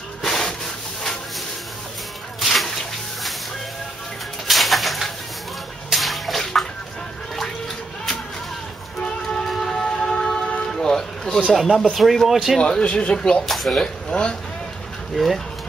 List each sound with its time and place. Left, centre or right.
0.2 s sanding: centre
2.4 s a sound: centre
4.5 s bird: centre
5.9 s water: centre
9.0 s a sound: left
9.5 s music: centre
11.5 s speech: centre
12.5 s speech: centre
13.5 s speech: centre
13.7 s speech: centre
15.1 s speech: centre